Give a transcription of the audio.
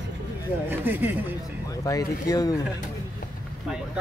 Cổ tay thì kiêng.